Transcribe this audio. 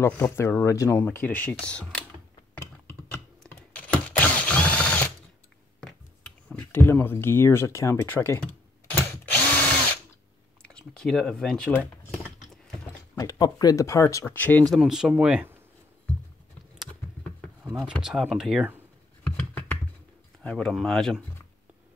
Looked up the original Makita sheets. And dealing with gears, it can be tricky, because Makita eventually might upgrade the parts or change them in some way. And that's what's happened here, I would imagine.